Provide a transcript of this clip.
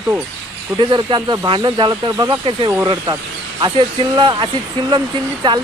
तो कुठे जर त्यांचं भांडण झालं तर बघा कसे ओरडतात. अशी चिल्लम चिल्ली चाल.